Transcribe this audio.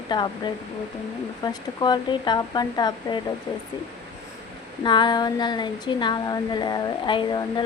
Top rate పోతుంది. First quality top and top rate వచ్చేసి 400 నుంచి 450, 500.